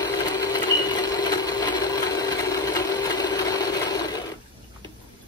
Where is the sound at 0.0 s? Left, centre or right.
Centre.